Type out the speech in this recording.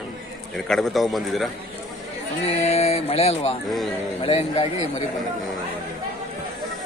ಏನು ಕಡಿಮೆ ತಗೊಂಡ್ಬಂದಿದ್ದೀರಾ? ಸುಮ್ಮನೆ ಮಳೆ ಅಲ್ವಾ, ಮಳೆ ಹಂಗಾಗಿ ಮರಿ ಬಂದಿದೆ.